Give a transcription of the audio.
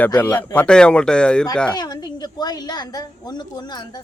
பேர்ல பட்டயம் உங்கள்கிட்ட இருக்கா? பட்டயம் வந்து இங்க கோயில்ல அந்த ஒண்ணுக்கு ஒண்ணு அந்த.